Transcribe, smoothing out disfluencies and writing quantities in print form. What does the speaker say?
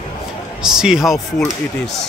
See how full it is.